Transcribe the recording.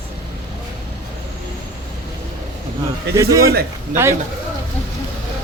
ചേച്ചി സുഖമല്ലേ? എന്തൊക്കെയുണ്ട്?